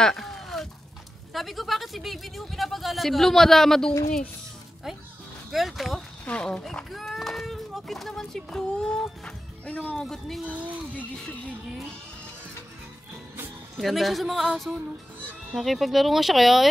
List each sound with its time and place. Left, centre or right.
0.0 s a sound: centre
1.3 s speech: centre
5.5 s speech: centre
6.2 s speech: centre
9.2 s speech: left
9.9 s speech: centre
10.4 s speech: right
11.1 s music: centre
13.7 s speech: centre